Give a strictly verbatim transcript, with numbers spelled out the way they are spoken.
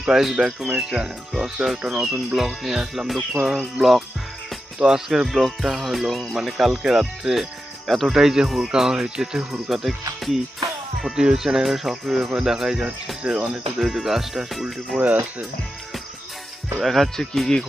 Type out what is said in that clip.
Guys, back to my channel. তো আজকে একটা নতুন ব্লগ নিয়ে আসলাম, দুঃখজনক ব্লগ। তো আজকের ব্লগটা হলো মানে কালকে রাত্রে এতটাই যে হুড়কা হয়েছে, তো হুড়কাতে কী কী ক্ষতি হয়েছে না সব কিছু ওখানে দেখাই যাচ্ছে যে অনেক কিছু হয়েছে, গাছ টাছ উল্টে পড়ে আছে। তো দেখাচ্ছে কী কী।